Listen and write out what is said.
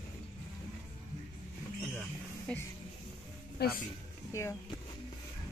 Iya. Wis. Wis. Iya.